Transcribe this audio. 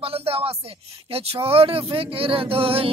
बुलंद आवाज से कि छोड़ फिक्र।